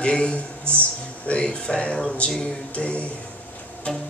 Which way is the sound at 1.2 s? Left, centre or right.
Left.